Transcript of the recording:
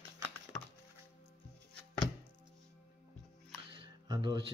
En doordat je